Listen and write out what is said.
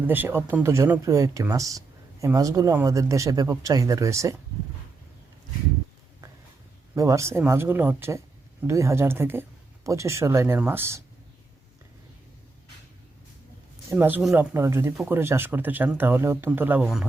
দেশে অত্যন্ত জনপ্রিয় একটি মাছ। এই মাছগুলো আমাদের দেশে ব্যাপক চাহিদা রয়েছে। ভিউয়ার্স, এই মাছগুলো হচ্ছে 2000 থেকে 2500 লাইনের মাছ। এই মাছগুলো আপনারা যদি পুকুরে চাষ করতে চান তাহলে অত্যন্ত লাভবান।